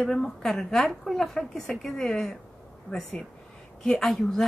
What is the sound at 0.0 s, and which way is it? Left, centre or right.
Speech, centre.